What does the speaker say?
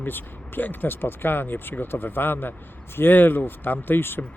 Mieć piękne spotkanie przygotowywane wielu w tamtejszym.